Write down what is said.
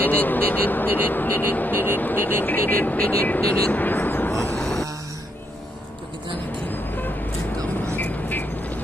Wah, yuk kita lagi yang keempat.